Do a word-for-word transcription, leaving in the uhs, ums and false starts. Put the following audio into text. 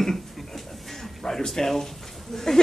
Writers panel.